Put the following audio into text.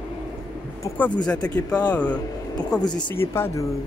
Pourquoi vous attaquez pas, pourquoi vous essayez pas de